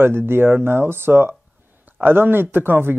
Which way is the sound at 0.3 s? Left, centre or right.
Right.